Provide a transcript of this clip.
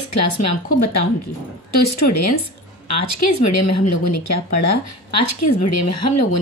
Class में आपको बताऊंगी। तो स्टूडेंट्स, आज के इस वीडियो में हम लोगों ने क्या पढ़ा? आज के इस वीडियो में हम लोगों